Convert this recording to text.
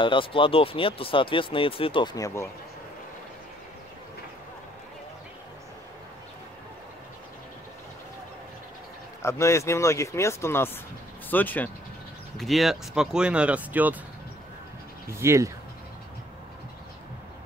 Раз плодов нет, то, соответственно, и цветов не было. Одно из немногих мест у нас в Сочи, где спокойно растет ель.